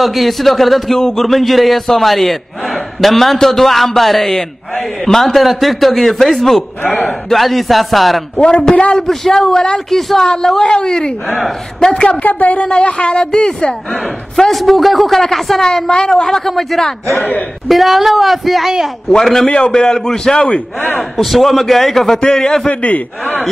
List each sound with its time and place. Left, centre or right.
0.0 s a man's voice: centre
8.4 s a man's voice: left
9.0 s speech: centre
11.2 s a man's voice: centre
11.9 s a woman's voice: left
12.6 s a man's voice: left
14.3 s a man's voice: centre
15.6 s a man's voice: centre
19.0 s speech: centre
19.5 s a man's voice: left
21.2 s a man's voice: centre
22.7 s a woman's voice: left
23.2 s speech: centre